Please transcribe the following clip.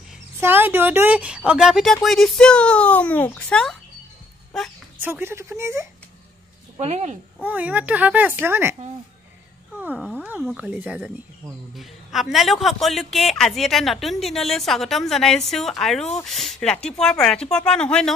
চাওঁ, দৈ দৈ অগা পিঠা কৰি দিছো মোক। চাওঁ, চকীটা টোপনি যে। টোপনি গ'ল। অঁ, এইমাত্ৰ সাৰ পাই আছিলে, হয় নাই? অঁ, মোৰ কলিজাজনী। আপোনালোক সকলোকে আজি এটা নতুন দিনলৈ স্বাগতম জনাইছোঁ। আৰু ৰাতিপুৱাৰ পৰা নহয় ন।